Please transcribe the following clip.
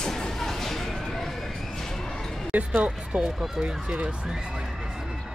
И стол какой интересный.